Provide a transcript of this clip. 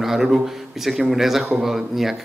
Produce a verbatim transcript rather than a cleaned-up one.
národu, byť se k němu nezachoval nijak.